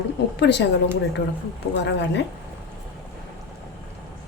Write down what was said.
ഉപ്പൊരു ശകലവും കൂടി ഇട്ട് കൊടുക്കാം. ഉപ്പ് കുറവാണ്.